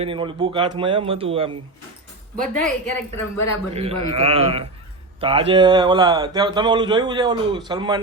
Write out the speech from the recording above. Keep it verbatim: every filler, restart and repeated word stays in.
ઓલી બુક હાથમાં એમ હતું એમ. બધા કેરેક્ટર બરાબર નિભાવી. હા. તો આજે ઓલા તે- તમે ઓલું જોયું છે, ઓલું સલમાન?